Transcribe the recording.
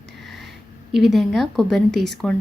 ఈ విధంగా కొబ్బరిని తీసుకోండి.